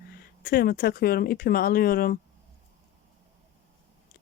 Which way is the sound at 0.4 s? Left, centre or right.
Left.